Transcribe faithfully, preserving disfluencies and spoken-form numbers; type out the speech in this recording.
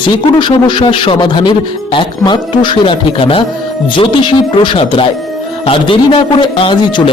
যে কোনো সমস্যার সমাধানের একমাত্র সেরা ঠিকানা জ্যোতিষী প্রসাদ রায়। আর দেরি না করে আজই চলে।